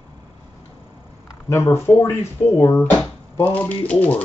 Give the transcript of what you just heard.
Number 44, Bobby Orr.